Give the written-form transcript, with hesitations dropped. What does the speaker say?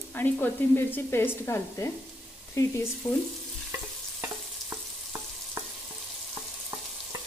आणि कोथिंबीरची पेस्ट घालते 3 टीस्पून.